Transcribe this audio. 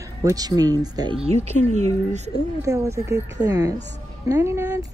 Which means that you can use, ooh, that was a good clearance, 99